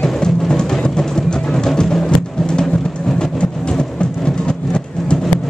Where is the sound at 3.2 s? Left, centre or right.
Left.